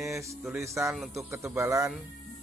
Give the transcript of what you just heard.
Tulisan untuk ketebalan.